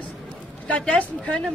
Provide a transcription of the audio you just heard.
Stattdessen könne